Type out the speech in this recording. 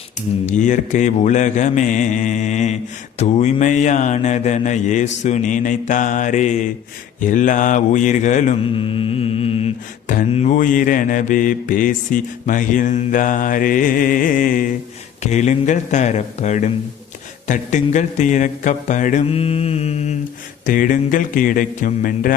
இயற்கை உலகமே தூய்மையானதென இயேசு நினைத்தாரே. எல்லா உயிர்களும் தன் உயிரெனவே பேசி மகிழ்ந்தாரே. கேளுங்கள் தரப்படும், தட்டுங்கள் திறக்கப்படும், தேடுங்கள் கிடைக்கும் என்றார்.